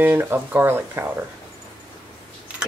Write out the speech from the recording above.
Of garlic powder.